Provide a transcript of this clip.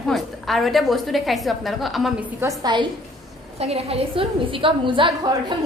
আৰু এটা বস্তু দেখাইছোঁ আপোনালোকক, আমাৰ মিচিকৰ ষ্টাইল চাগে দেখাই দিছোন। মিচিকৰ মোজা ঘৰতে।